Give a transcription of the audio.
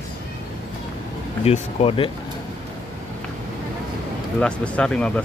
Jus kode gelas besar 15.